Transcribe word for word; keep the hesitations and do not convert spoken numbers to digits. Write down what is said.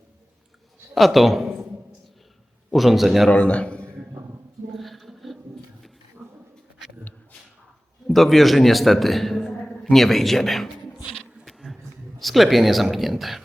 A to urządzenia rolne. Do wieży niestety nie wejdziemy. Sklepienie zamknięte.